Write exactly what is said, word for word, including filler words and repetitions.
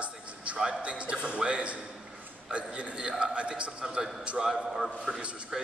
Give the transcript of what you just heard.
Things and tried things different ways. And uh, you know, yeah, I think sometimes I drive our producers crazy.